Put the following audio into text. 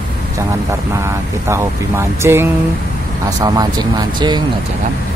Jangan karena kita hobi mancing, asal mancing-mancing aja kan.